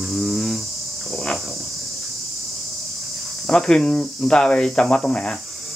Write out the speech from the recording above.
เขาพาเข้ามา แล้วเมื่อคืนหลวงตาไปจำวัดตรงไหนอะ